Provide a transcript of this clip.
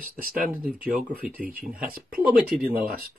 The standard of geography teaching has plummeted in the last